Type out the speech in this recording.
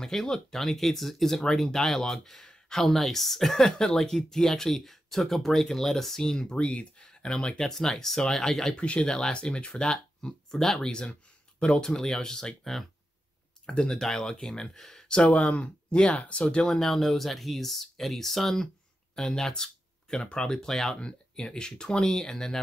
Like, hey, look, Donny Cates isn't writing dialogue. How nice. Like he actually took a break and let a scene breathe. And I'm like, that's nice. So I appreciate that last image for that reason. But ultimately I was just like, eh. Then the dialogue came in. So, yeah, so Dylan now knows that he's Eddie's son, and that's going to probably play out in issue 20, and then